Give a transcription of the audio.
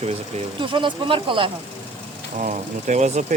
Ви закрили? Тому що у нас помер колега. А, ну то я вас запитую.